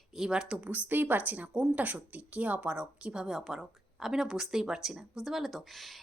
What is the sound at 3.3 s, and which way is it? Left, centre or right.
Speech, centre.